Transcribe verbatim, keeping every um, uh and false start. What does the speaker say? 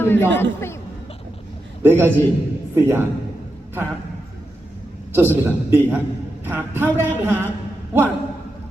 ยอง 네 가지. สี่อย่างครับ 좋습니다. ดีครับครับท่าแรกนะฮะ one.